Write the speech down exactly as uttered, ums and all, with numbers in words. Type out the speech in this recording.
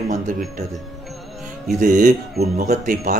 வந்துவிட்டது. இது உன் முகத்தை பார்க்க.